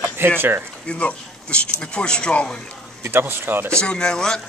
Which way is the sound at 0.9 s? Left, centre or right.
Left.